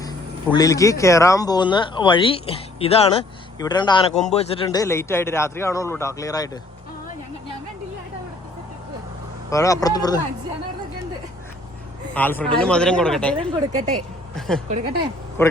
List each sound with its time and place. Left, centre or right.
0.0 s speech: centre
9.5 s speech: centre
12.1 s speech: centre
13.3 s speech: centre
14.3 s speech: centre